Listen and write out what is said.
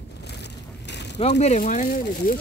Không biết để ngoài đây để thiếu.